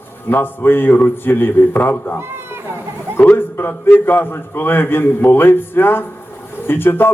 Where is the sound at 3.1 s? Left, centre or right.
Left.